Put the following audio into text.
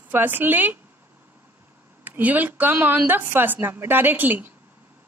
Firstly, you will come on the first number directly.